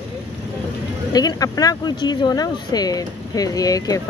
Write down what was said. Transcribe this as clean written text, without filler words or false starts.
लेकिन अपना कोई चीज़ हो ना उससे फिर ये कि।